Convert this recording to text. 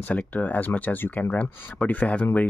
Select as much as you can RAM. But if you're having very